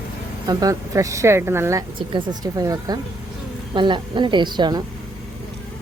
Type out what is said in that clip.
അപ്പം ഫ്രഷായിട്ട് നല്ല ചിക്കൻ 65 ഒക്കെ നല്ല നല്ല ടേസ്റ്റാണ്.